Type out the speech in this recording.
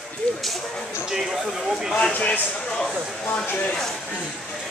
Jay, go for the Come on, Chase. Come on, Chase.